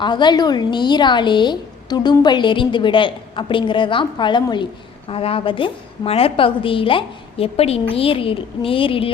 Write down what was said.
அகலுள் நீராலே துடும்பல் எறிந்து விடல் அப்படிங்கிறது தான் பழமொழி. அதாவது மணற்பகுதியில் எப்படி நீர்.